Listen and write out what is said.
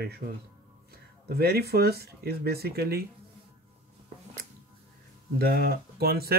Ratios. The very first is basically the concept.